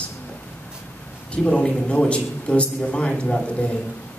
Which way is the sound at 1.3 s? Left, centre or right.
Centre.